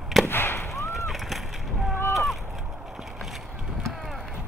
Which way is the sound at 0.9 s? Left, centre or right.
Centre.